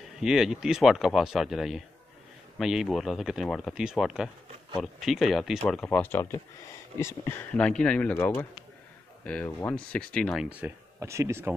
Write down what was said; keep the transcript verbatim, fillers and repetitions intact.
ये है जी तीस वाट का फास्ट चार्जर है ये। मैं यही बोल रहा था कितने वाट का, तीस वाट का है। और ठीक है यार, तीस वाट का फास्ट चार्जर इसमें नाइन्टी नाइन में लगा हुआ है, one sixty nine से अच्छी डिस्काउंट।